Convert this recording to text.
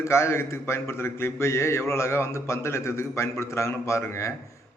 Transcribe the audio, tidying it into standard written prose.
காய வைக்கிறதுக்கு பயன்படுத்துகிற கிளிப்பையே எவ்வளோ அழகாக வந்து பந்தல் ஏற்றுறதுக்கு பயன்படுத்துகிறாங்கன்னு பாருங்கள்.